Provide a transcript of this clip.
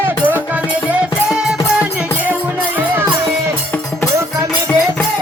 धोका मी देते, पाणी घेऊन येते. धोका मी देते.